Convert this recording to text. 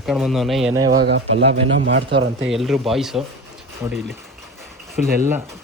ಕರ್ಕೊಂಡು ಬಂದವನೆ ಏನೋ ಇವಾಗ ಪಲಾವ್ ಏನೋ ಮಾಡ್ತಾರಂತೆ ಎಲ್ಲರೂ ಬಾಯ್ಸು. ನೋಡಿ ಇಲ್ಲಿ ಫುಲ್ ಎಲ್ಲ.